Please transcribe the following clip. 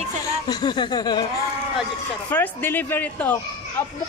First delivery to.